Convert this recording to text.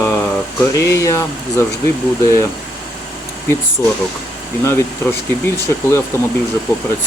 Корея завжди буде під 40. І навіть трошки більше, коли автомобіль вже попрацює.